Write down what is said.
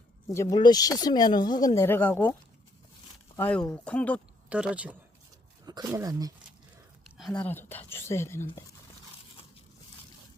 이제 물로 씻으면 흙은 내려가고, 아유, 콩도 떨어지고 큰일 났네. 하나라도 다 주워야 되는데.